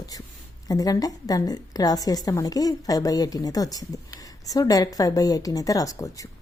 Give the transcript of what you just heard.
ఎందుకంటే దాన్ని క్రాస్ చేస్తే మనకి 5/18 అయితే వచ్చింది. సో డైరెక్ట్ 5/18 అయితే రాసుకోవచ్చు.